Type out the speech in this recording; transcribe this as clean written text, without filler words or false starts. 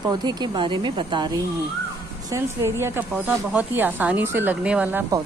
पौधे के बारे में बता रही हूँ। सेंसवेरिया का पौधा बहुत ही आसानी से लगने वाला पौधा।